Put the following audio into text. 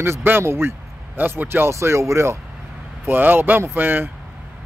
It's Bama week. That's what y'all say over there. For an Alabama fan,